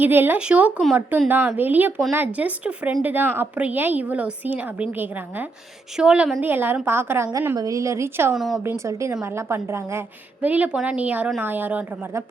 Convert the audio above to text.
இதெல்லாம் ஷோக்கு மட்டும்தான், வெளியே போனால் ஜஸ்ட் ஃப்ரெண்டு தான், அப்புறம் ஏன் இவ்வளோ சீன் அப்படின்னு கேட்குறாங்க. ஷோவில் வந்து எல்லோரும் பார்க்குறாங்க, நம்ம வெளியில் ரீச் ஆகணும் அப்படின்னு சொல்லிட்டு இந்த மாதிரிலாம் பண்ணுறாங்க. வெளியில் போனால் நீ யாரோ நான் யாரோன்ற மாதிரி தான்.